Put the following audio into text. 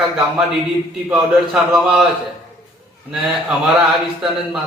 ગામમાં DDT powder છાંટવામાં આવે છે અને અમારા આ વિસ્તારને.